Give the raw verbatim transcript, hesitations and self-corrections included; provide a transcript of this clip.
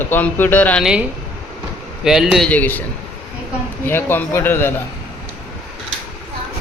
Computer आणि value education. ह्या computer झाला.